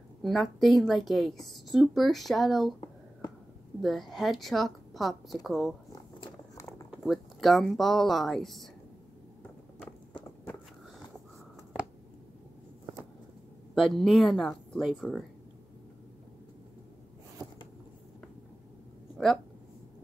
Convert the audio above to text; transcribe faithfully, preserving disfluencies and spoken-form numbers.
Nothing like a Super Shadow the Hedgehog popsicle with gumball eyes. Banana flavor. Yep.